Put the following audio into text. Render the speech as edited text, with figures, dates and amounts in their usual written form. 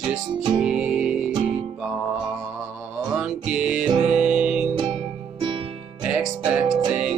Just keep on giving, expecting.